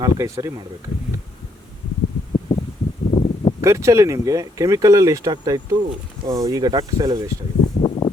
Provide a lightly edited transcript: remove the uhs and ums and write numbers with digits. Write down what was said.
4-5 ಸರಿ ಮಾಡಬೇಕಾಗಿತ್ತು. ಖರ್ಚಲ್ಲಿ ನಿಮಗೆ ಕೆಮಿಕಲಲ್ಲಿ ಎಷ್ಟಾಗ್ತಾಯಿತ್ತು, ಈಗ ಡಾಕ್ಟರ್ ಸಾಯಿಲಲ್ಲಿ ಎಷ್ಟಾಗಿದೆ?